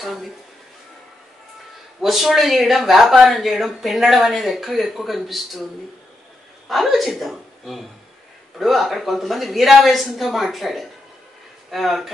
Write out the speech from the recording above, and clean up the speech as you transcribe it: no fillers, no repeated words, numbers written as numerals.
వసూలు చేయడం, వ్యాపారం చేయడం, పిండడం అనేది ఎక్కువ ఎక్కువ కనిపిస్తుంది. ఆలోచిద్దాం. ఇప్పుడు అక్కడ కొంతమంది వీరావేశంతో మాట్లాడారు.